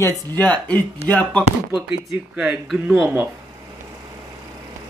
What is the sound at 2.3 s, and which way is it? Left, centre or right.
Speech, centre.